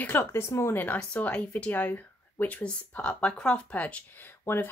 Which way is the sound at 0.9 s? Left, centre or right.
Left.